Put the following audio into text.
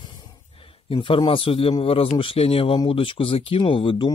Информацию для размышления вам удочку закинул, вы думаете.